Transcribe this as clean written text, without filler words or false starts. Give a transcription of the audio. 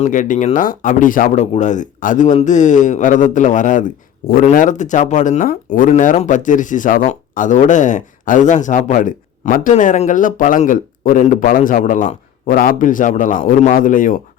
கேட்டிங்கன்னா அப்படி சாப்பிடக்கூடாது. அது வந்து விரதத்தில் வராது. ஒரு நேரத்து சாப்பாடுன்னா ஒரு நேரம் பச்சரிசி சாதம், அதோட அதுதான் சாப்பாடு. மற்ற நேரங்களில் பழங்கள், ஒரு 2 பழம் சாப்பிடலாம், ஒரு ஆப்பிள் சாப்பிடலாம், ஒரு மாதுளையோ.